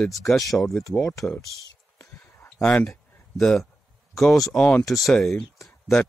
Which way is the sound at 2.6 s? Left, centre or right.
Centre.